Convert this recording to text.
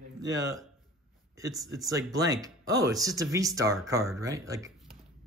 Yeah, it's like blank. Oh, it's just a V-Star card, right? Like.